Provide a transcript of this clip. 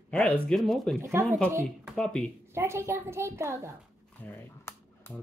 All right, let's get him open. Come on, puppy. Puppy. Start taking off the tape, doggo. All right.